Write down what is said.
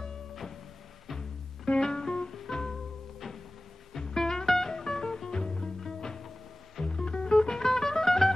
(no speech)